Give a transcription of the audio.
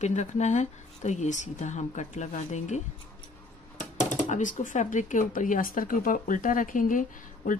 Pin रखना है, तो ये सीधा हम कट लगा देंगे। अब इसको फैब्रिक के ऊपर या अस्तर के ऊपर उल्टा रखेंगे। उल्टा।